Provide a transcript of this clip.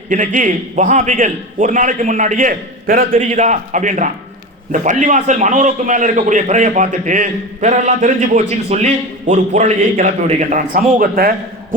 இன்னைக்கு வஹாபிகள் ஒரு நாளைக்கு முன்னாடியே பிற தெரியுதா அப்படின்றான். இந்த பள்ளிவாசல் மனோருக்கு மேல இருக்கக்கூடிய பிறையை பார்த்துட்டு பிறெல்லாம் தெரிஞ்சு போச்சுன்னு சொல்லி ஒரு புரளியை கிளப்பி விடுகின்றான். சமூகத்தை.